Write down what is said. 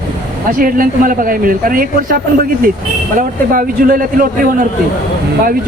अशी हेडलाईन तुम्हाला बघायला मिळेल. कारण एक वर्ष आपण बघितली, मला वाटतं 22 जुलैला ती लॉटरी होणार होती. 22.